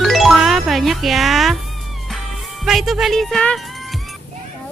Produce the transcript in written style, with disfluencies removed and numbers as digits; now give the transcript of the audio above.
Wah, banyak ya. Apa itu Felisa?